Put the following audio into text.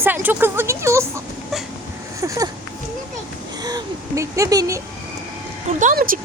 Sen çok hızlı gidiyorsun. Bekle beni. Buradan mı çık?